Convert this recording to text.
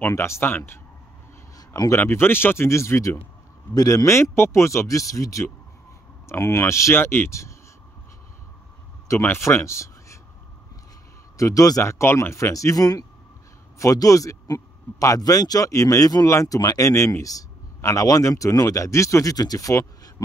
Understand. I'm going to be very short in this video, but the main purpose of this video, I'm going to share it to my friends, to those I call my friends, even for those peradventure, it may even land to my enemies. And I want them to know that this 2024,